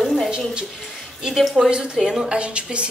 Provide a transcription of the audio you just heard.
Né, gente? E depois do treino a gente precisa